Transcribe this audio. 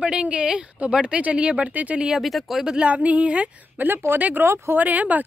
बढ़ेंगे। तो बढ़ते चलिए बढ़ते चलिए, अभी तक कोई बदलाव नहीं है, मतलब पौधे ग्रो हो रहे हैं। बाकी।